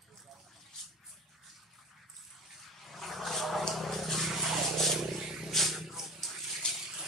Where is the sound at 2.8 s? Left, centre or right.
Centre.